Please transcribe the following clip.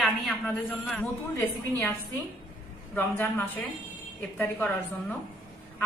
আমি আপনাদের জন্য নতুন রেসিপি নিয়ে আসছি রমজান মাসে ইফতারি করার জন্য।